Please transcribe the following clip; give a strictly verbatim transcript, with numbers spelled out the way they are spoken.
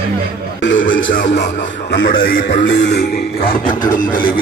രൂപ ഇൻഷാ അല്ലാ നമ്മുടെ ഈ പള്ളിയിൽ കാർപ്പറ്റിടുന്നതിൽ.